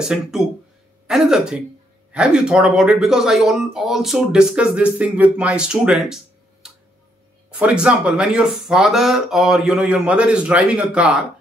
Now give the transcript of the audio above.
SN2. Another thing, have you thought about it? Because I also discuss this thing with my students. For example, when your father or your mother is driving a car,